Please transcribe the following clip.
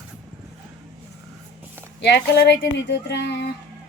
ಯಾವ ಕಲರ್ ಐತೆ ನಿಂತ ಹತ್ರ?